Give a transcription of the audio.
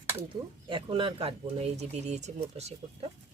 কিন্তু এখন আর কাটবো না। এই যে বেরিয়েছে মোটা শেকড়টা।